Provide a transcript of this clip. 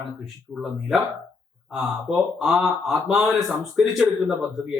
കൃഷിക്കുള്ള നിലം. അപ്പോ ആ ആത്മാവിനെ സംസ്കരിച്ചെടുക്കുന്ന പദ്ധതി.